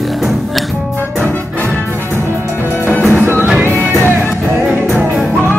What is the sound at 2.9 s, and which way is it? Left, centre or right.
Music, left.